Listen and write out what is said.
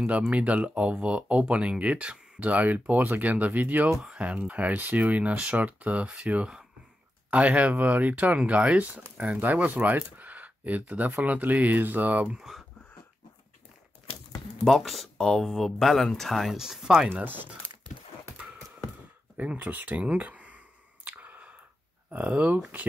In the middle of opening it. I will pause again the video and I'll see you in a short few. I have returned, guys, and I was right. It definitely is a box of Ballantine's Finest. Interesting. Okay.